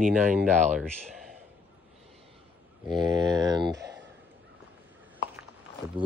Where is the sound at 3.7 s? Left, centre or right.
Right.